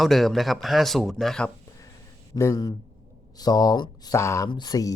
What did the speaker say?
เดิมนะครับ 5 สูตรนะครับ 1 2 3 4